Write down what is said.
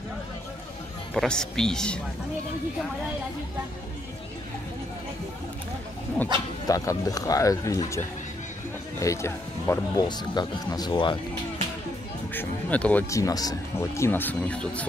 Проспись. Вот так отдыхают, видите, эти барбосы, как их называют. В общем, ну это латиносы. Латиносы у них тут.